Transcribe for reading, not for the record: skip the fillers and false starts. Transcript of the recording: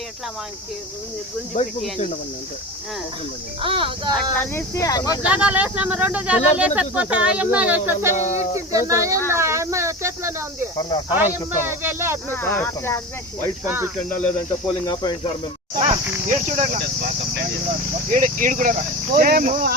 ఎట్లా మాకు గుంజి పెట్టి అని. అట్లా అనేసి ఒక జాగాలో వేసినాము, రెండు జాగాలు వేసకపోతే ఆ అమ్మాయి ఇట్లా సరే ఈడ్చింది. నా ఏళ్ళు ఆ అమ్మాయి చేతిలోనే ఉంది. ఆ అమ్మాయి వెళ్ళి అట్లా బయట పంపించండి, లేదంటే పోలింగ్ ఆపేయండి సార్ మేము. ఏడు చూడండి, ఏడు కూడా సేమ్.